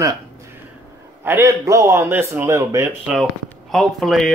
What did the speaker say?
Up. I did blow on this in a little bit, so hopefully